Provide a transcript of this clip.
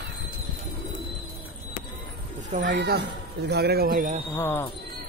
उसका भाई था, इस घाघरे का भाई था। हाँ।